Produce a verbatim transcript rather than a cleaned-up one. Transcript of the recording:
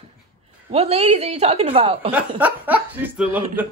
What ladies are you talking about? She's still on.